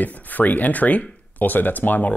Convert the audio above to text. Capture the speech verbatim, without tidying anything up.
Free entry. Also, that's my model.